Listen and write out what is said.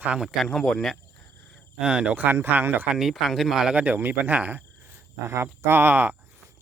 พังเหมือนกันข้างบนเนี่ย เดี๋ยวคันพังเดี๋ยวคันนี้พังขึ้นมาแล้วก็เดี๋ยวมีปัญหา นะครับ ก็